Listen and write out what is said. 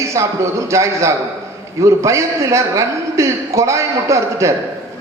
சாப்பிடுவதும் ஜாயிஸ் ஆகும். இவர் பயத்துல 2 குழாய் மட்டும் அறுத்துட்டார்.